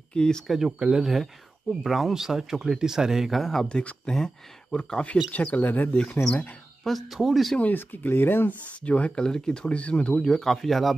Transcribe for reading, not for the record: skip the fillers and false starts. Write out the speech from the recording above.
कि इसका जो कलर है वो ब्राउन सा चॉकलेटी सा रहेगा, आप देख सकते हैं, और काफ़ी अच्छा कलर है देखने में। बस थोड़ी सी मुझे इसकी क्लियरेंस जो है कलर की थोड़ी सी इसमें धूल जो है काफ़ी ज़्यादा आप।